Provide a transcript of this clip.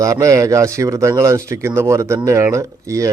സാധാരണ ഏകാദശി വ്രതങ്ങൾ അനുഷ്ഠിക്കുന്ന പോലെ തന്നെയാണ് ഈ.